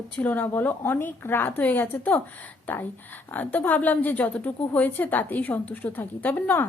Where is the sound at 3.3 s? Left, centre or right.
Left.